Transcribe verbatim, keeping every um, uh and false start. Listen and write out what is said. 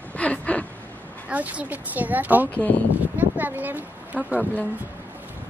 I'll keep it here, okay? Okay. No problem. No problem.